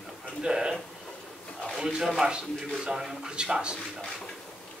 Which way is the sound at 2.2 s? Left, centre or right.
Centre.